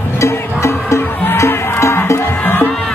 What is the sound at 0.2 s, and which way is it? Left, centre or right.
Music, left.